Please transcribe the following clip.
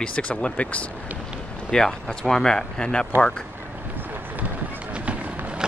Olympics. Yeah, that's where I'm at, in that park.